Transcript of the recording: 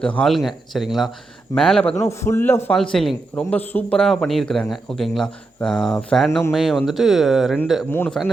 ஹாலுங்க, சரிங்களா? மேலே பார்த்தோம்னா ஃபுல்லாக ஃபால் சீலிங் ரொம்ப சூப்பராக பண்ணியிருக்கிறாங்க, ஓகேங்களா? ஃபேனுமே வந்துட்டு 2-3 ஃபேன்.